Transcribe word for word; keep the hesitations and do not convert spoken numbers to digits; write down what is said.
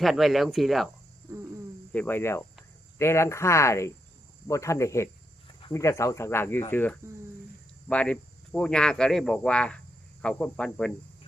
ท่นไว้แล้วทีแล้ว อืมอืม เฮ็ดไว้แล้ว แต่หลังคานี่บ่ทันได้เฮ็ดมีแต่เสาสักหลักอยู่ซื่อ อืม บาดนี้ผู้ย่าก็เลยบอกว่า เขาความฝันเพิ่น